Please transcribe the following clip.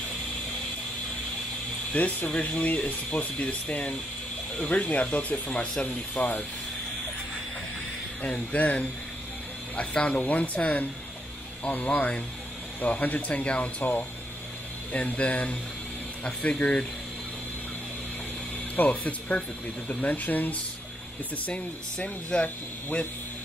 This originally is supposed to be the stand. Originally I built it for my 75, and then I found a 110 online, the 110 gallon tall, and then I figured, oh, it fits perfectly. The dimensions, it's the same exact width.